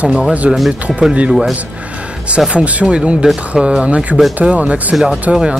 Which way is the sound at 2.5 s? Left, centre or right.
Right.